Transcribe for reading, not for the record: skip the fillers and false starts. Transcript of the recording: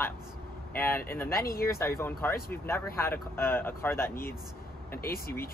And in the many years that we've owned cars, we've never had a car that needs an AC.